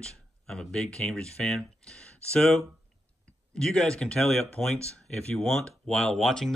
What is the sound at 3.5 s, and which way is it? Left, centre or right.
Speech, centre.